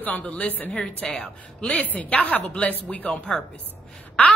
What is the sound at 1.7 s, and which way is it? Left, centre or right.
A woman's voice, left.